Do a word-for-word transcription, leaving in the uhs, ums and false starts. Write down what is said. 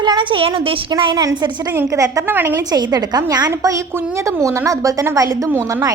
ചെയ്യാൻ ഉദ്ദേശിക്കുന്നത് അതിനനുസരിച്ചിട്ട് നിങ്ങൾക്ക് ഇത് എത്ര വേണമെങ്കിലും ചെയ്തെടുക്കാം. ഞാനിപ്പോൾ ഈ കുഞ്ഞത് മൂന്നെണ്ണം, അതുപോലെ തന്നെ വലുത് മൂന്നെണ്ണം.